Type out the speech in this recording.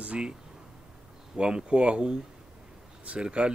Wa mkoa huu, serikali.